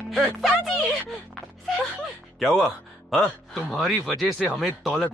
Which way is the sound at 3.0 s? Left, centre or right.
Centre.